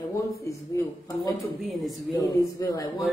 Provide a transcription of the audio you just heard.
I want His will. You want to be in His will. In His will. I want.